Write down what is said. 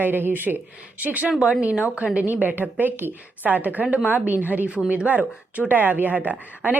રહી છે. શિક્ષણ બોર્ડની 9 ખંડની બેઠક પૈકી 7 ખંડમાં બિનહરીફ ઉમેદવારો ચૂંટાઈ આવ્યા હતા અને